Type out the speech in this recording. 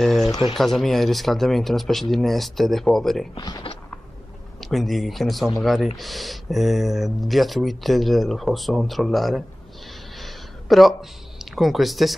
Per casa mia il riscaldamento è una specie di Nest dei poveri, quindi che ne so, magari via Twitter lo posso controllare. Però con queste